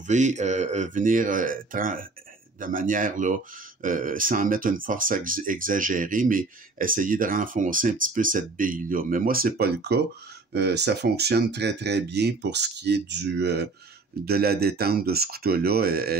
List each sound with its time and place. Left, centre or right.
0.0 s speech: right